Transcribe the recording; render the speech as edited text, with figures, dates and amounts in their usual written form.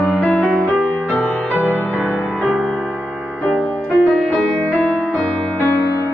(no speech)